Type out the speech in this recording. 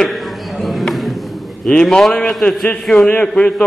И молиме Те всички ония, които